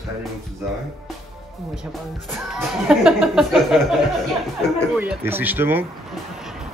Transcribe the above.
Verteidigung zu sagen? Oh, ich habe Angst. Oh, jetzt Wie ist die Stimmung?